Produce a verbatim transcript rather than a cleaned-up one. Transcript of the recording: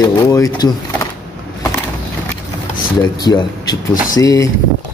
oito. Esse daqui, ó, tipo C.